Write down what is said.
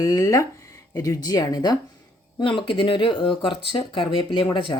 നല്ല രുചിയാണിത്. നമുക്കിതിനൊരു കുറച്ച് കറിവേപ്പിലയും കൂടെ ചേർക്കാം.